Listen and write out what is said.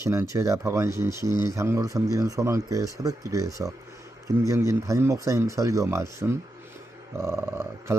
시는 저자 박완신 시인이 장로를 섬기는 소망교회 새벽기도에서 김경진 담임 목사님 설교 말씀.